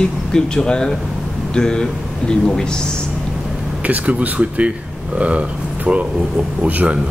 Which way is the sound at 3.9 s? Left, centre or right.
Right.